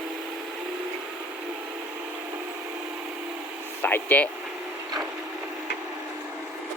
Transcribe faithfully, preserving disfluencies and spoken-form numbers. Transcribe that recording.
สายเจ๊ะ